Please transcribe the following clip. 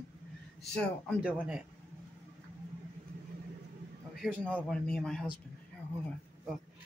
So I'm doing it. Oh, here's another one of me and my husband. Here, hold on. Look.